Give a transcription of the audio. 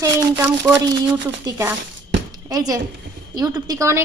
Income করি YouTube থেকে। এই যে ইউটিউব থেকে অনেক।